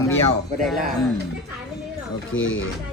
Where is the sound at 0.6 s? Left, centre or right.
Centre.